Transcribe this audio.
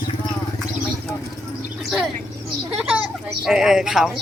เออ ขำ